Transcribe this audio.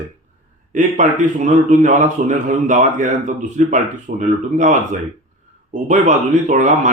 एक पार्टी सोनं लुटून देवाला सोनं घालून गावात गेल्यानंतर दुसरी पार्टी सोनं लुटून गावात जाईल. उभय बाजूनी तोडगा.